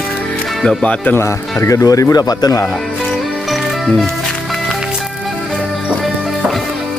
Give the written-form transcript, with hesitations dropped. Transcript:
Udah paten lah, harga 2000 udah paten lah. Nih.